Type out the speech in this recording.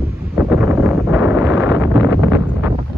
(no speech)